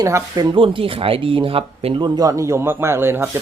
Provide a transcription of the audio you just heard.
นะครับเป็นรุ่นที่ขายดีนะครับ เป็นรุ่นยอดนิยมมากๆเลยนะครับจะ